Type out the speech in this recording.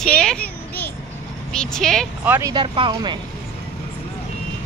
पीछे और इधर पाँव में।